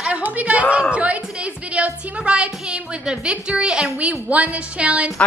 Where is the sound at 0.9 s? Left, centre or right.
Right.